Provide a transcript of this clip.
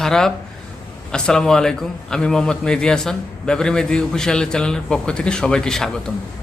খারাপ। আসসালামু আলাইকুম, আমি মোহাম্মদ মেহেদী হাসান, ব্যাপারী মেহেদী অফিসিয়াল চ্যানেলের পক্ষ থেকে সবাইকে স্বাগতম।